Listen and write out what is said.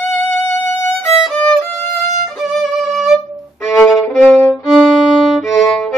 (no speech)